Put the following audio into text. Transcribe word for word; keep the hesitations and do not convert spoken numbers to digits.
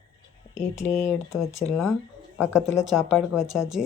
இட்லியை எடுத்து வச்சிடலாம். பக்கத்தில் சாப்பாடுக்கு வச்சாச்சு.